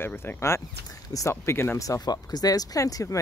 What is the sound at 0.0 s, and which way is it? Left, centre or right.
Speech, left.